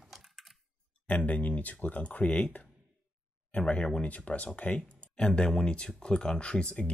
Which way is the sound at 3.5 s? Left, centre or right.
Left.